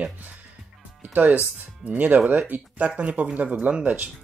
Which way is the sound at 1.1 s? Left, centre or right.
Right.